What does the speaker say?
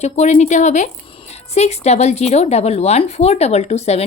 করে নিতে হবে 600114227।